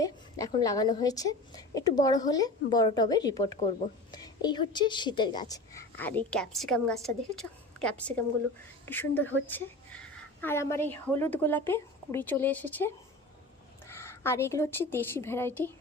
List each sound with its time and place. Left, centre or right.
0.0 s a woman's voice: centre